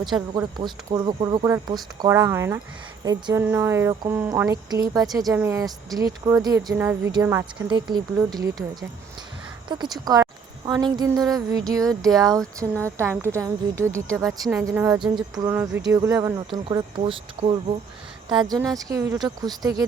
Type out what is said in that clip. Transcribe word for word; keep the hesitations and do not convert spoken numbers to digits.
ছাড়বো করে পোস্ট করবো করবো করে আর পোস্ট করা হয় না। এর জন্য এরকম অনেক ক্লিপ আছে যে আমি ডিলিট করে দিই, এর জন্য আর ভিডিওর মাঝখান থেকে ক্লিপগুলো ডিলিট হয়ে যায়। তো কিছু করার, অনেক দিন ধরে ভিডিও দেওয়া হচ্ছে না, time to time video দিতে পারছি না, এই জন্য ভাবছিলাম যে পুরোনো ভিডিওগুলো আবার নতুন করে পোস্ট করব। তার জন্য আজকে ভিডিওটা খুঁজতে গিয়ে।